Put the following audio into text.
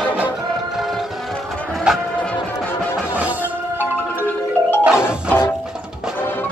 (no speech)